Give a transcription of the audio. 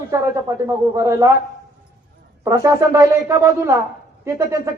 विचाराच्या पाठीमागे उभा राहिला. प्रशासन राहिलं एका बाजूला, ते तर त्यांचं.